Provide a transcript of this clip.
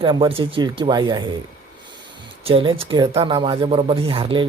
नंबरची चिडकी बाई आहे. चॅलेंज खेळताना माझ्याबरोबर ही हारलेली.